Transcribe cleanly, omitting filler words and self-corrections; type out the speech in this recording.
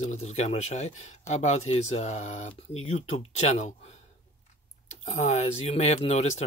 A little camera shy about his YouTube channel. As you may have noticed, there